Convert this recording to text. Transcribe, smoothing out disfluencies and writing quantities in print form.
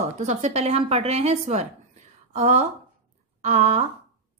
तो सबसे पहले हम पढ़ रहे हैं स्वर। अ, आ,